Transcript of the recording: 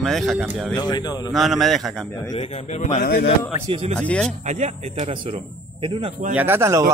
Me deja cambiar, ¿viste? No me deja cambiar, ¿viste? No te deja cambiar. Bueno, así es, así es. Allá está Arasoró. En una cuadra. Y acá están los